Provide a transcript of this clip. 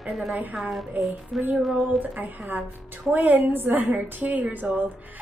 And then I have a 3-year-old. I have twins that are 2 years old.